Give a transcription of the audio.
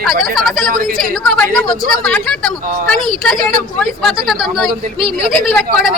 ప్రజల సమస్యల గురించి ఎన్నుకోబడిన వచ్చిన మాట్లాడతాము, కానీ ఇట్లా చేయడం పోలీస్ భద్రతతో మీ మీటింగ్లు పెట్టుకోవడం.